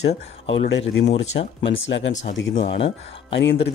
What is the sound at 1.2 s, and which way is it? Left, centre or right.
Speech, left.